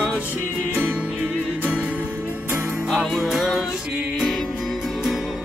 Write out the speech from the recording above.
Worship you. I worship you.